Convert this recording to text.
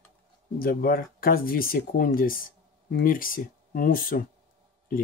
Dabar kas 2 sekundės mirksi mūsų.